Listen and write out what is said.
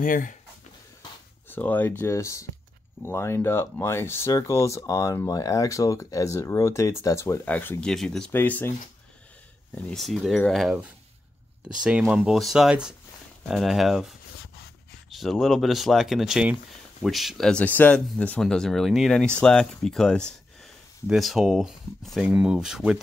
Here. So I just lined up my circles on my axle as it rotates. That's what actually gives you the spacing. And you see there I have the same on both sides, and I have just a little bit of slack in the chain, which, as I said, this one doesn't really need any slack because this whole thing moves with